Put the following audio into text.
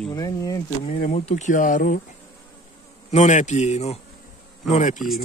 Non è niente, è un miele molto chiaro. Non è pieno. Non è pieno.